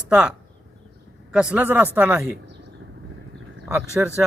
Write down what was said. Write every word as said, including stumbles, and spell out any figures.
रस्ता कसलाच रस्ता नाही अक्षरशः.